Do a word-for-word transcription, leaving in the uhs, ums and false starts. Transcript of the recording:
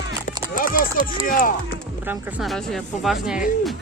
Brawo, Stocznia! Bramkarz na razie poważnie.